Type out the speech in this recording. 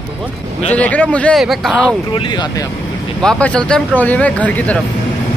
मुझे देख रहे हो, मुझे मैं कहाँ हूँ? ट्रॉली दिखाते हैं आपको फिर से। वापस चलते हैं हम ट्रॉली में घर की तरफ।